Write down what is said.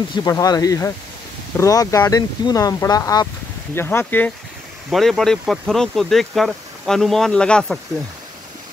ही बढ़ा रही है। रॉक गार्डन क्यों नाम पड़ा, आप यहाँ के बड़े बड़े पत्थरों को देखकर अनुमान लगा सकते हैं।